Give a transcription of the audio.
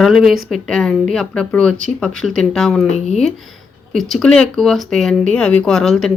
కొర్రలు వేసి పెట్టానండి. అప్పుడప్పుడు వచ్చి పక్షులు తింటా ఉన్నాయి. పిచ్చుకలు ఎక్కువ వస్తాయండి, అవి కొర్రలు తింటా.